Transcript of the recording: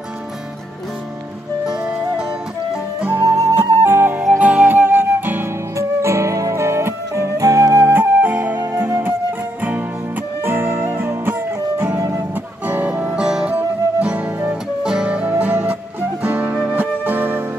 (no speech)